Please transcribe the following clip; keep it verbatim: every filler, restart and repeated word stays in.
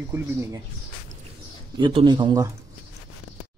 बिल्कुल भी नहीं है। ये तो नहीं खाऊंगा।